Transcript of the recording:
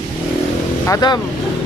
Adam.